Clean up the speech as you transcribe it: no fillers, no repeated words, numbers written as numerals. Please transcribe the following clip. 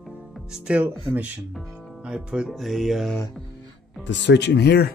Still a mission. I put the switch in here.